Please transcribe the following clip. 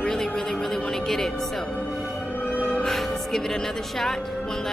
Really, really, really want to get it. So let's give it another shot. One last.